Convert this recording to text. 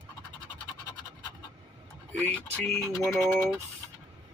18, one off.